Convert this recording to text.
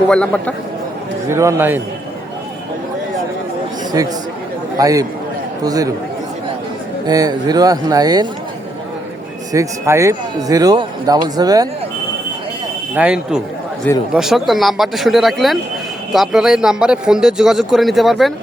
Mobile নাম্বারটা? 09652 0 096507792 0। দর্শক, তার নাম্বারটা শুনে রাখলেন, তো আপনারা এই নাম্বারে ফোন দিয়ে যোগাযোগ করে নিতে পারবেন।